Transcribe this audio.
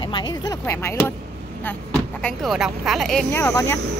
Máy rất là khỏe máy luôn. Này, các cánh cửa đóng khá là êm nhá bà con nhé.